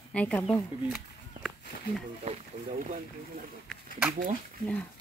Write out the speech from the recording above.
Ay kabaw. Kabibo oh. Na.